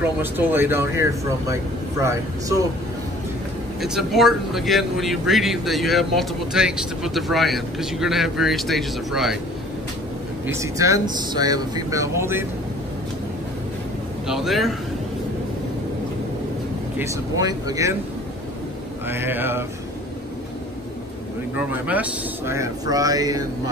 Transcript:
Chromis tolae down here from my fry. So it's important, again, when you're breeding that you have multiple tanks to put the fry in, because you're going to have various stages of fry. VC10s, I have a female holding down there. Case in point, again, I have, ignore my mess, I have fry in